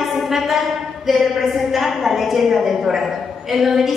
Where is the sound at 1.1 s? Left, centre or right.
Centre.